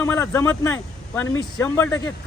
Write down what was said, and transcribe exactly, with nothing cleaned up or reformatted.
मला जमत नाही, पण मी शंभर टक्के.